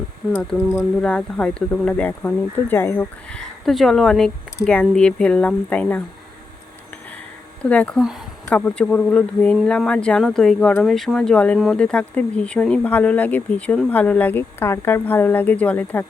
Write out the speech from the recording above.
নতুন বন্ধুরা হয়তো তোমরা দেখোনি, তো যাই হোক, তো চলো অনেক জ্ঞান দিয়ে ফেললাম, তাই না? তো দেখো কাপড় চোপড়গুলো ধুয়ে নিলাম। আর জানো তো এই গরমের সময় জলের মধ্যে থাকতে ভীষণই ভালো লাগে, ভীষণ ভালো লাগে। কার কার ভালো লাগে জলে থাকতে?